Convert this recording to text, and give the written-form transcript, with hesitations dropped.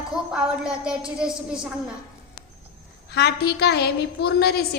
खूप आवडलं, त्याची रेसिपी सांग ना. हा, ठीक आहे, मी पूर्ण रेसिपी.